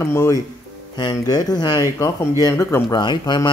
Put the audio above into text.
50. Hàng ghế thứ hai có không gian rất rộng rãi, thoải mái.